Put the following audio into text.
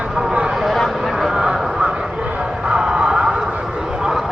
ഒരമ്മ.